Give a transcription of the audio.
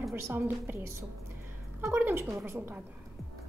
Reversão de preço. Aguardemos pelo resultado.